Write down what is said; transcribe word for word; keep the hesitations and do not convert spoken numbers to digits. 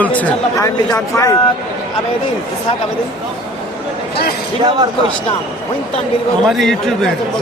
চলছে। Time is on five. Abedin, Ishaq Abedin. আমার ইউটিউবে।